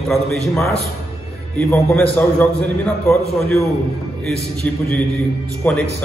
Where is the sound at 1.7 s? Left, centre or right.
Centre.